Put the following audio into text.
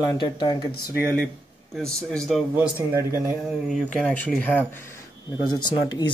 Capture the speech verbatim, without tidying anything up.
Planted tank, it's really is, is the worst thing that you can uh, you can actually have, because it's not easy.